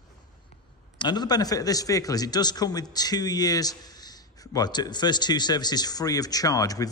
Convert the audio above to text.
Another benefit of this vehicle is it does come with 2 years, well, first two services free of charge with